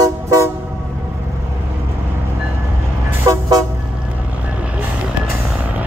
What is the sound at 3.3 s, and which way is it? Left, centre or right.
Toot, right.